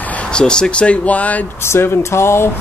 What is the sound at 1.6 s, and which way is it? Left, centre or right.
Speech, left.